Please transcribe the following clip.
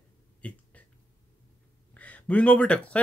Moving over to